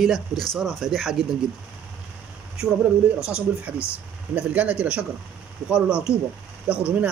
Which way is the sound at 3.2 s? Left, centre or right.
Centre.